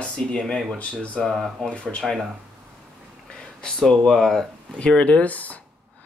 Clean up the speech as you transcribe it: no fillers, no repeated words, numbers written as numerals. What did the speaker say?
SCDMA, which is only for China. So here it is.